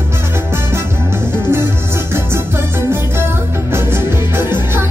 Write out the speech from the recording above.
눈치코치 보지 말고.